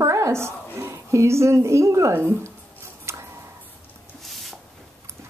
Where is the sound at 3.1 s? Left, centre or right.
Right.